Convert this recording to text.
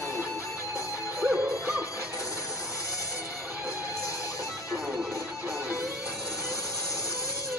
(no speech)